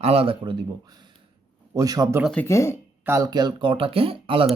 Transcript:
আলাদা করে দিব, ওই শব্দটা থেকে কালকেল কটাকে আলাদা।